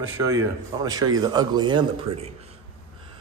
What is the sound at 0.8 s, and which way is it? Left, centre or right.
Speech, centre.